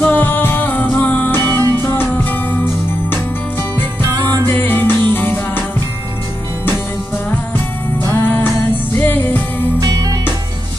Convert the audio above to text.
Encore, encore, le temps des miracles ne pas passer.